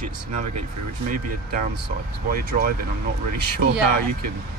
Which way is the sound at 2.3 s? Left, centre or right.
Right.